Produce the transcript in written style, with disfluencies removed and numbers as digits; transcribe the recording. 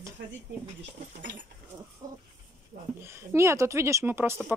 Заходить не будешь пока. Ладно. Нет, тут видишь, мы просто.